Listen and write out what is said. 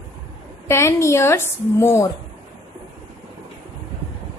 10 years more.